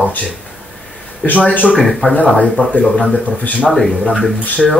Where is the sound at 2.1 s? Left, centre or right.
Left.